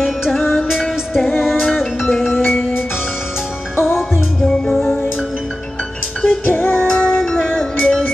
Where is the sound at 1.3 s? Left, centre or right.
Centre.